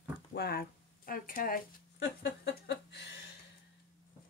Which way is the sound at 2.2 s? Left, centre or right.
Left.